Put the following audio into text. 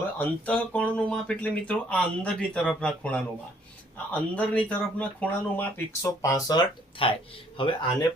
હવે અંતઃકોણનું માપ એટલે મિત્રો, આ અંદરની તરફના ખૂણાનું માપ. આ અંદરની તરફના ખૂણાનું માપ 165 થાય. હવે આને.